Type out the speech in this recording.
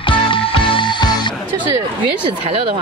就是原始材料的话。